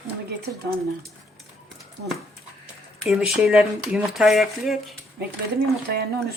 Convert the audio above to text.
Onu getir de anne. Bir şeylerin yumurtayı ekleyek. Ekledim yumurtayı anne, onun.